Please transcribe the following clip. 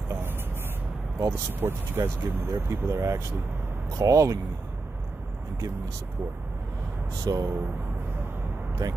All the support that you guys are giving me. There are people that are actually calling me and giving me support. So thank